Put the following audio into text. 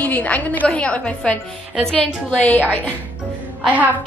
Leaving. I'm going to go hang out with my friend, and it's getting too late. I have